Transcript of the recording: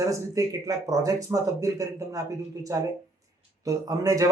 સરસ રીતે કેટલાક પ્રોજેક્ટ્સમાં તબદીલ કરીને તમને આપી દઉં તો ચાલે? તો અમને જવાબ.